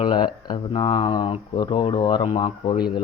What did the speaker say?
அப்படின்னா ரோடு ஓரமாக கோவில்கள்.